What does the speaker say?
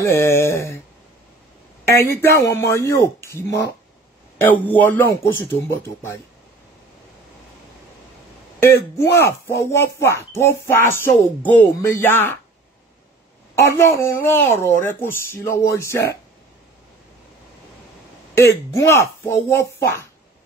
Ẹ̀yin táwọn ọmọ yín ò kí mọ́, ẹ wo Ọlọ́run kóṣù tó ń bọ̀ tó parí. Ègún àfọwọ́fà tó fa aṣọ ògo mi ya, Ọlọ́run rán ọ̀rọ̀ rẹ kó sí lọ́wọ́ iṣẹ́. Ègún àfọwọ́fà.